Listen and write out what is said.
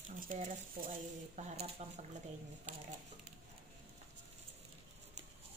Ang peras po ay paharap ang paglagay niyo, paharap.